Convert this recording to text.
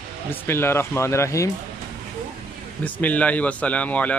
बिस्मिल्लाहिर्रहमानिर्रहीम। बिस्मिल्लाहि वस्सलामु अला।